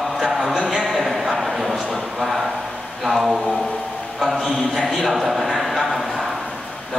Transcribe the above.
จะเอาเรื่องนี้ไปแบ่งปันกับเยาวชนว่าเรา บางทีแทนที่เราจะมานั่งตั้งคำถาม